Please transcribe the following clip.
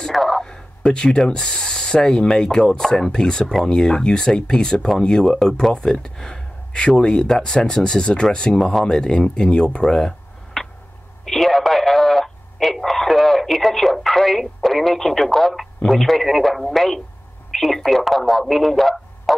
But you don't say, may God send peace upon you. You say, peace upon you, O Prophet. Surely that sentence is addressing Muhammad in your prayer. Yeah, but it's actually a prayer that we're making to God, which basically means that may peace be upon Muhammad, meaning that,